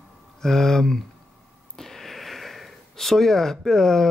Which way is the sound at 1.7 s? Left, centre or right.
Centre.